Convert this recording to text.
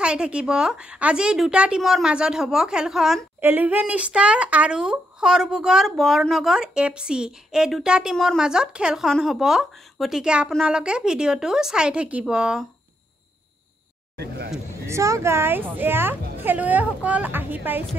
চাই থাকিব। আজি দুটা টীমৰ মাজত হ'ব খেলখন, 11 ষ্টাৰ আৰু সৰভোগৰ বৰনগৰ FC, এই দুটা টীমৰ মাজত খেলখন হ'ব। গতিকে আপোনালোকে ভিডিঅ'টো চাই থাকিব। চ' গাইজ, এয়া খেলুৱৈসকল আহি পাইছে।